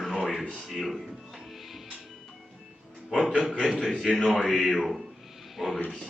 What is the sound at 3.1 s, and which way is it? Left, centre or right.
A man's voice, centre.